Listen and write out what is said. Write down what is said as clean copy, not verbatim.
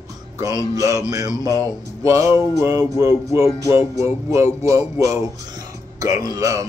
Gonna love me more. Whoa, whoa, whoa, whoa, whoa, whoa, whoa, whoa, whoa. Gonna love.